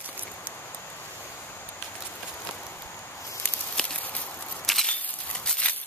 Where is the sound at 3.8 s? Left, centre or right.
Centre.